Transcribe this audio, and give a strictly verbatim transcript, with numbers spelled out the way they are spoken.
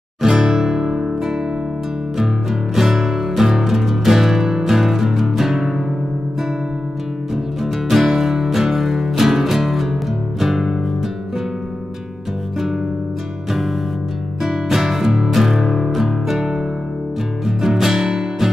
(no speech)